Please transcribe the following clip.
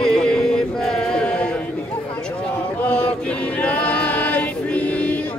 Csaba királyfi.